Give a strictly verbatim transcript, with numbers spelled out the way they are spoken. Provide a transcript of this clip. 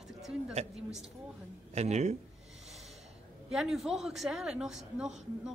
Ik toen dat ik die moest volgen. En nu? Ja, nu volg ik ze eigenlijk nog, nog, nog.